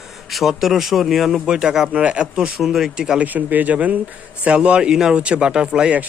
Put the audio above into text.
1799 টাকা আপনারা এত সুন্দর একটি কালেকশন পেয়ে যাবেন। সালোয়ার ইনার হচ্ছে বাটারফ্লাই।